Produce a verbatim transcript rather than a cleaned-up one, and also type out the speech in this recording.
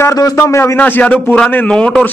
नमस्कार दोस्तों, मैं अविनाश यादव पुराने नोट और।